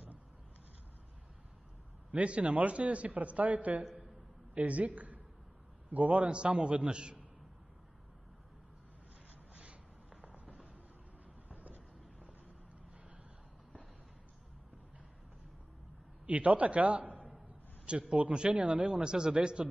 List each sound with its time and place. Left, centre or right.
2.1 s a man's voice: right
6.3 s a man's voice: right
9.5 s a sound: right
10.4 s fireworks: right
11.5 s a sound: right
16.3 s a man's voice: right
17.8 s a man's voice: right